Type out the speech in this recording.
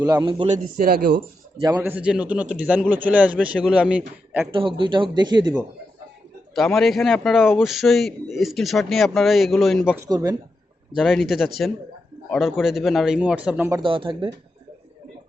আমি বলে দিচ্ছি এর আগেও যে আমার কাছে যে নতুন নতুন ডিজাইনগুলো চলে আসবে সেগুলো আমি একটা হোক দুইটা হোক দেখিয়ে দিব। তো আমার এখানে আপনারা অবশ্যই স্ক্রিনশট নিয়ে আপনারা এগুলো ইনবক্স করবেন, যারাই নিতে চাচ্ছেন অর্ডার করে দেবেন। আর imo WhatsApp number দেওয়া থাকবে।